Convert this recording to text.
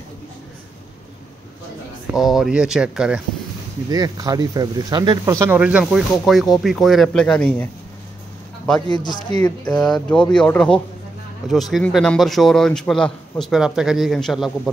और ये चेक करें, ये देखिए खाड़ी फैब्रिक 100% ओरिजिनल, कोई कॉपी कोई रेप्लिका नहीं है। बाकी जिसकी जो भी ऑर्डर हो, जो स्क्रीन पे नंबर शो हो रहा हो इंशाअल्लाह उस पर रब्ता करिएगा, इंशाअल्लाह आपको।